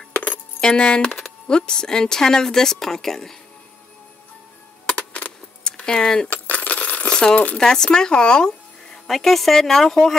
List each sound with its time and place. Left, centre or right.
0.6 s speech: centre
4.9 s keys jangling: left
5.6 s a sound: centre
6.3 s coin: left
7.1 s crumpling: centre
7.5 s speech: centre